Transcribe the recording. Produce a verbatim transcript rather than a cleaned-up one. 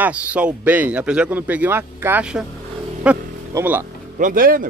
Sol bem. Apesar que eu não peguei uma caixa. Vamos lá. Pronto aí, nego?